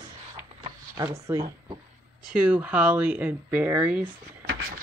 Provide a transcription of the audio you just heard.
Obviously, two holly and berries.